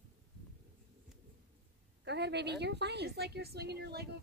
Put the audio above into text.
Go ahead, baby. You're fine. Just like you're swinging your leg over.